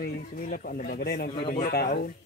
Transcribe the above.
Sumila pa, ano ba? Gaday nang pwede makaon.